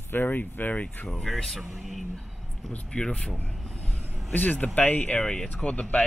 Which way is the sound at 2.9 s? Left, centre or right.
Left.